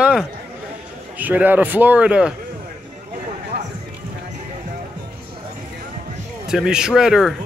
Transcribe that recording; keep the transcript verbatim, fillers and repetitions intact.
Straight out of Florida. Timmy Shredder.